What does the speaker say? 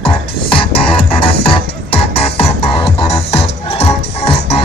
(no speech)